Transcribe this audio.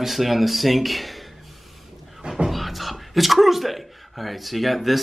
Obviously on the sink. What's up? It's cruise day! All right, so you got this.